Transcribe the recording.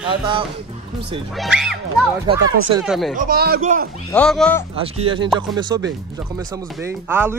Ela tá com sede. Eu acho que ela tá com sede também. Toma água! Água! Acho que a gente já começou bem. Já começamos bem. A